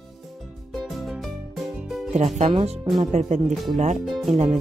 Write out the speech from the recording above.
Trazamos una perpendicular en la